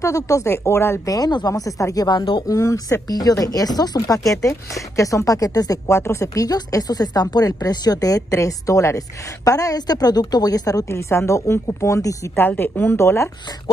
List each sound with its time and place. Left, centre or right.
0.0 s speech: left
1.0 s speech: left
2.0 s speech: left
2.4 s speech: left
4.4 s speech: left
5.9 s speech: left
10.9 s speech: left
12.4 s speech: left
12.9 s speech: left